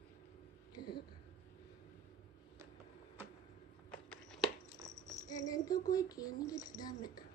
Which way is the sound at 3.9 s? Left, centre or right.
Centre.